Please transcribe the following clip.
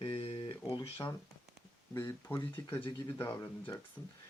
oluşan bir politikacı gibi davranacaksın.